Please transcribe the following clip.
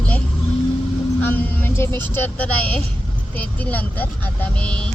म्हणजे मिस्टर तर आहे, ते येतील नंतर. आता मी.